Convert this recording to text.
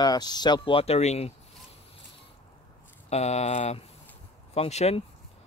Self-watering function.